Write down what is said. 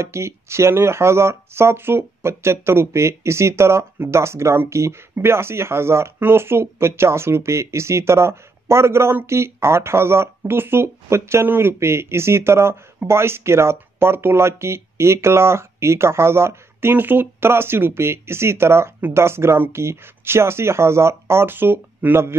की 96,775 रुपये। इसी तरह 10 ग्राम की 82,950 रुपये। इसी तरह पर ग्राम की 8,295 रुपये। इसी तरह 22 कैरेट पर तोला की 1,01,383 रुपये। इसी तरह 10 ग्राम की 86,890।